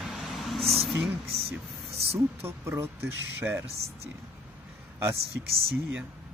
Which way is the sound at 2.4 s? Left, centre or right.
Right.